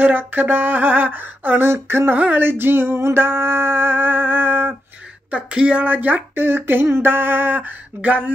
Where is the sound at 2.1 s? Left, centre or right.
Right.